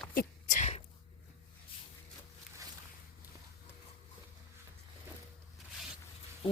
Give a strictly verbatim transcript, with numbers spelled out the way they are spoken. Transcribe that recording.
이차.